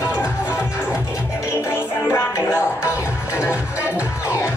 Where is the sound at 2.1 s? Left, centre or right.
Left.